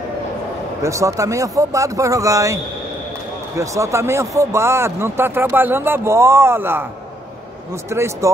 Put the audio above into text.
O pessoal tá meio afobado pra jogar, hein? O pessoal tá meio afobado, não tá trabalhando a bola. Nos três toques.